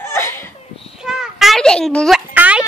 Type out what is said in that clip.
I